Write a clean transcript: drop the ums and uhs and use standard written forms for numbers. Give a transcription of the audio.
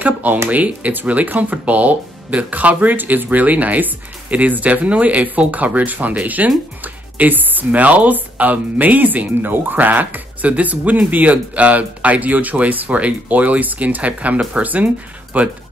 Makeup only, it's really comfortable. The coverage is really nice. It is definitely a full coverage foundation. It smells amazing, no crack. So this wouldn't be a ideal choice for a oily skin type kind of person, but